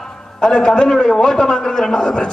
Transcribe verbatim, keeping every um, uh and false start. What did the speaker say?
அதுல கதனுடைய ஓட்டமாங்கிறது ரெண்டாவது பிரச்சனை.